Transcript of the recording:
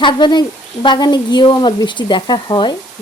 ছাদ বাগানে গিয়েও আমার বৃষ্টি দেখা হয়।